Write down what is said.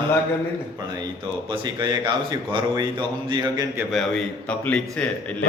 લાગે નહીં ને. પણ એ તો પછી કહીએ કે આવશે ઘર હોય ઈ તો સમજી શકે ને કે ભાઈ આવી તકલીફ છે એટલે.